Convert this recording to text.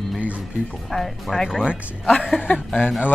Amazing people like Alexi. And